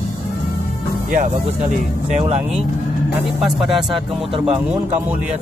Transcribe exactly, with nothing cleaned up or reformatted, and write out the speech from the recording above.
Ya, bagus sekali. Saya ulangi. Nanti pas pada saat kamu terbangun, kamu lihat.